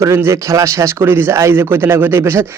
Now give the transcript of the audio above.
করেন যে খেলা শেষ করে দিছে। আই যে কইতে না কইতে এই পেশাত।